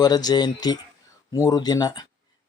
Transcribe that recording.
ಜಯಂತಿ 3 ದಿನ.